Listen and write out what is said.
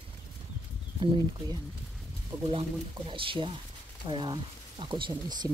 Anuin ko yan. Pagulangon ko na siya para ako siyang isim.